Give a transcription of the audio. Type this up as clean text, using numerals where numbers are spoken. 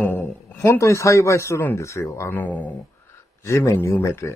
本当に栽培するんですよ。地面に埋めて。